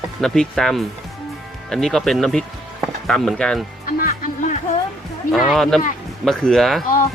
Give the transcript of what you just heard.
น้ำพริกตำ อันนี้ก็เป็นน้ำพริกตำเหมือนกัน อามา อ๋อน้ำมะเขือ อ๋อ.